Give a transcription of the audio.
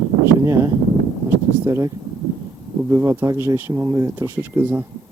Czy nie, nasz twisterek, bo bywa tak, że jeśli mamy troszeczkę za